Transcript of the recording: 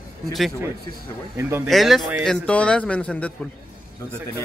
Sí. ¿Sí es ese güey? ¿Sí es ese güey? En donde ya Él es no en todas menos en Deadpool. Donde tenía.